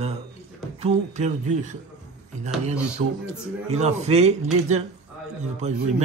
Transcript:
Tout perdu. Il n'a rien du tout. Il a fait נדר, il n'a pas joué.